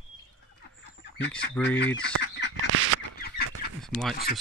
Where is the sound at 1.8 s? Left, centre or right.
Left.